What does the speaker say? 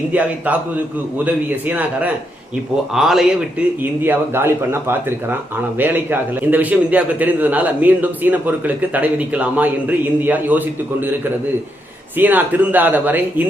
இந்தியாவை தாக்குவதற்கு உதவிய சீனாக்காரன் இப்போ ஆளையே விட்டு இந்தியாவை காலி பண்ண பார்த்திருக்கிறான். ஆனா வேலைக்காகல. இந்த விஷயம் இந்தியாவுக்கு தெரிந்ததுனால மீண்டும் சீன பொருட்களுக்கு தடை விதிக்கலாமா என்று இந்தியா யோசித்துக் கொண்டு இருக்கிறது. சீனா திருந்தாத வரை.